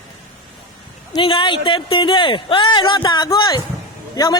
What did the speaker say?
นี่ไงเต็มตีนดิเฮ้ยรอดดากด้วย ยังไม่